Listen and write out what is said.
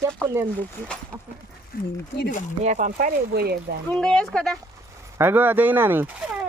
చెప్పులు ఎందుకు? ఏ పని పోయేదాన్ని. ఇంకా వేసుకోదా. అగో అదేనా.